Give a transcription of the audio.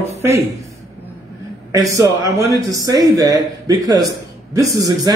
Faith. And so I wanted to say that because this is exactly